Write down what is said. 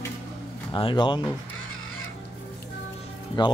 Ah, igual novo. Igual.